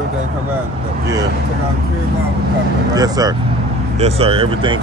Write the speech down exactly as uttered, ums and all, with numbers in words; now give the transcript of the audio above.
Everything come out. Yeah. Take all the trim off and pop it right up. Yes, sir. Yes, sir. Everything.